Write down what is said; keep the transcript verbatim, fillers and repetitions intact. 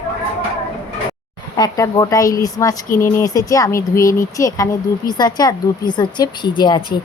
একটা গোটা ইলিশ মাছ কিনে নিয়ে এসেছে, আমি ধুয়ে নিচ্ছি। এখানে দু পিস আছে আর দু পিস হচ্ছে ফ্রিজে আছে।